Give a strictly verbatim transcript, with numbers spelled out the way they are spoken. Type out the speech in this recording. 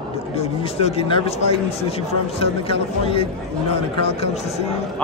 Do, do you still get nervous fighting since you're from Southern California, you know, and the crowd comes to see you?